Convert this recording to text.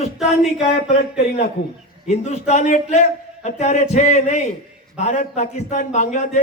હિન્દુસ્તાનની કાયા પલટ કરી નાખું. હિન્દુસ્તાન એટલે અત્યારે છે નહીં, ભારત, પાકિસ્તાન, બાંગ્લાદેશ.